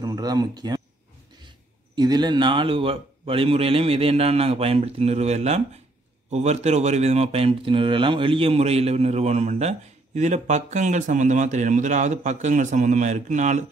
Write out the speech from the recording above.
தான் முக்கியம். இதில் 4 வழிமுறையிலையும் எதை என்றாலும் நாங்கள் பயன்படுத்தி நிறுவலாம். ஒவ்வொருத்தர் ஒவ்வொரு விதமாக பயன்படுத்தி நிறுவலாம். எளிய முறையில் நிறுவனம்ண்டா இதில் பக்கங்கள் சம்மந்தமாக தெரியல. முதலாவது பக்கங்கள் சம்மந்தமாக இருக்குது. 4.